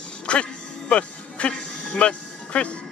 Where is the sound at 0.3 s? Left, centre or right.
Left.